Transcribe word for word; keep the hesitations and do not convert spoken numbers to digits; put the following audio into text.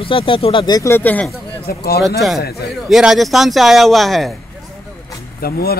है, थोड़ा देख लेते हैं। और अच्छा है। ये राजस्थान से आया हुआ है। दमोह।